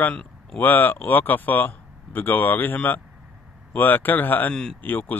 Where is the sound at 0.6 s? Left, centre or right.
Left.